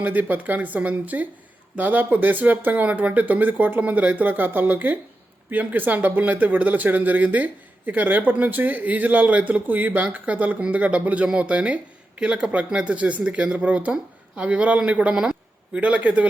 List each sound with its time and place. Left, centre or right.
0.0 s a man's voice: right; by 15.4 s centre
15.7 s speech: right